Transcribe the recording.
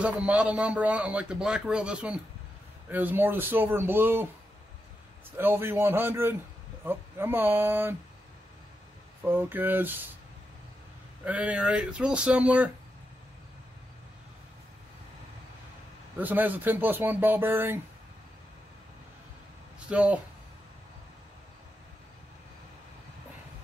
Have a model number on it, unlike the black reel. This one is more the silver and blue. It's the LV100. Oh, come on. Focus. At any rate, it's real similar. This one has a 10+1 ball bearing. Still.